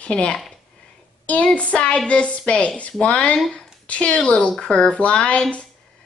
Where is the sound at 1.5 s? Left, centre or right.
Left.